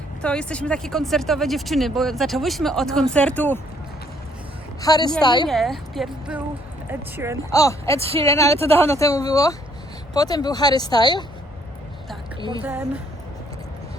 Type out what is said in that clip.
To jesteśmy takie koncertowe dziewczyny, bo zaczęłyśmy od koncertu Harry Styles. Nie, nie, nie. Pierw był Ed Sheeran. O, Ed Sheeran, ale to dawno temu było. Potem był Harry Styles. Tak, potem.